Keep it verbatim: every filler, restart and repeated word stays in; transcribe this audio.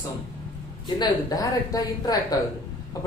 என்ன ஆகுது? டைரக்டா இன்டராக்ட் ஆகுது. அப்ப.